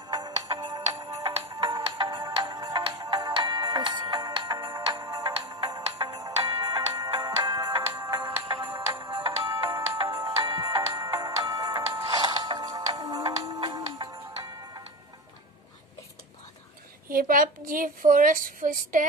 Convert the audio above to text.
ये PUBG forest first है।